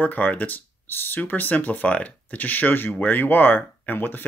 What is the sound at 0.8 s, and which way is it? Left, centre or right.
Speech, left.